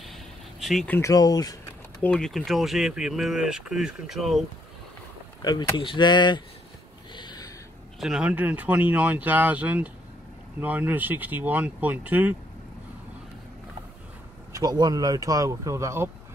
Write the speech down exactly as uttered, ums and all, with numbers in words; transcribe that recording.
Seat controls, all your controls here for your mirrors, cruise control, everything's there. It's in a hundred twenty-nine thousand nine hundred sixty-one point two. It's got one low tyre, we'll fill that up.